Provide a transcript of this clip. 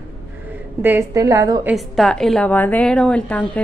De este lado está el lavadero, el tanque